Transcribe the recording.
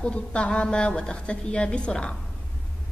الطعام وتختفي بسرعة.